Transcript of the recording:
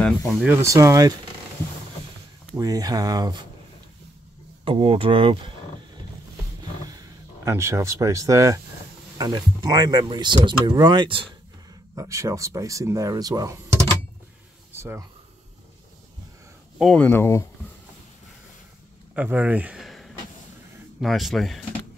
Then on the other side we have a wardrobe and shelf space there, and if my memory serves me right, that shelf space in there as well. So all in all, a very nicely